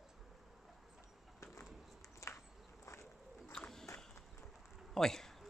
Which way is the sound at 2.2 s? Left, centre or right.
Left.